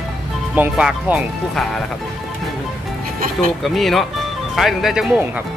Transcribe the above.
หม่องฝากท้องผู้ขาล่ะครับ โจ๊กก็มีเนาะ ขายตั้งแต่จักโมงครับ